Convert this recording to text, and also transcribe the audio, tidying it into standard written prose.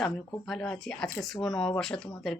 আমিও খুব ভালো আছি। আজকে শুভ নববর্ষ তোমাদের।